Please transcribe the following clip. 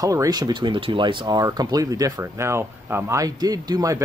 Coloration between the two lights are completely different. Now, I did do my best.